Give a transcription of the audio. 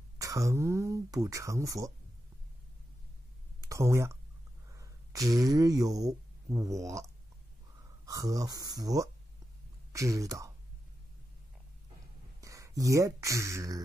成不成佛，同样只有我和佛知道，也只。